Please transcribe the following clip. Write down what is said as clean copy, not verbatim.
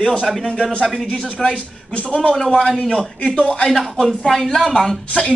Sabi ng gano'n, sabi ni Jesus Christ, gusto ko maunawaan ninyo, ito ay nakakonfine lamang sa